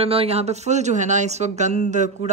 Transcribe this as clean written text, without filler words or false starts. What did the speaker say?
और यहाँ पे फुल जो है ना इस वक्त गंद कूड़ा।